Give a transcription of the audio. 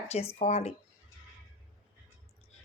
చేసుకోవాలి.